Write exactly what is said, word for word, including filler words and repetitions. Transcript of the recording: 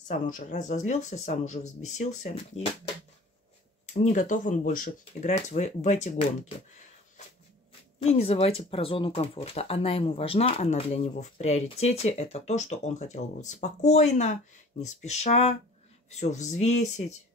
Сам уже разозлился, сам уже взбесился и не готов он больше играть в, в эти гонки. И не забывайте про зону комфорта. Она ему важна, она для него в приоритете. Это то, что он хотел бы спокойно, не спеша, все взвесить.